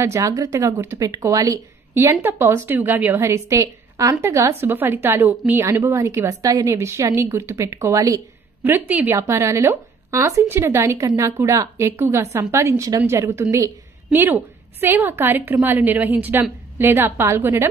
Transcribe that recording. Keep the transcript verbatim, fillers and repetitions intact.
జాగ్రత్తగా గుర్తుపెట్టుకోవాలి. ఎంత పాజిటివ్గా వ్యవహరిస్తే అంతగా శుభ ఫలితాలు మీ అనుభవానికి వస్తాయనే విషయాన్ని గుర్తుపెట్టుకోవాలి. వృత్తి వ్యాపారాలలో ఆశించిన దానికన్నా కూడా ఎక్కువగా సంపాదించడం జరుగుతుంది. మీరు సేవా కార్యక్రమాలు నిర్వహించడం లేదా పాల్గొనడం.